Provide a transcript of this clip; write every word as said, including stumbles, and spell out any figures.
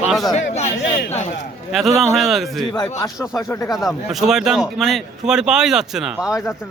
এত দাম হয়ে যাচ্ছে। জি ভাই, পাঁচশো ছয়শো টাকা দাম। সুপারির দাম মানে সুপারি পাওয়াই যাচ্ছে না। পাওয়া যাচ্ছে না।